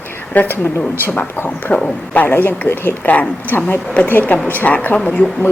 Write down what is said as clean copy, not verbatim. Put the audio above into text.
รัฐธรรมนูญฉบับของพระองค์ไปแล้วยังเกิดเหตุการณ์ทำให้ประเทศกัมพูชาเข้ามายุคมื